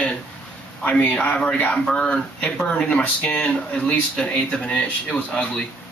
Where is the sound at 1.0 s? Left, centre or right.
Left.